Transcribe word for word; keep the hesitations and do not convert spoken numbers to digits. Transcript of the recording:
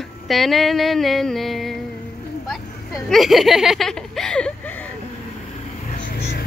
Tananana.